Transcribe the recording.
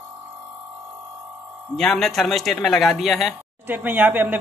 यहाँ हमने थर्मोस्टेट में लगा दिया है। स्टेट में यहाँ पे हमने